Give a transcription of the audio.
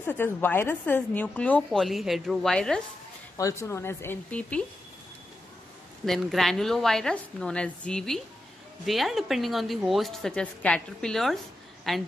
Such as viruses, nucleopolyhedrovirus, also known as NPP, then granulovirus, known as GV. They are depending on the host, such as caterpillars, and